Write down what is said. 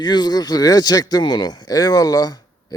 140 liraya çektim bunu. Eyvallah.